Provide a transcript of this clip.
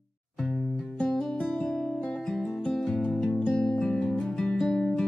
(no speech)